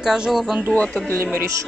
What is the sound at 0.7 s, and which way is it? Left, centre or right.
Speech, left.